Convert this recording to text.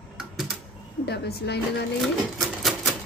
Double सिलाई लगा लेंगे।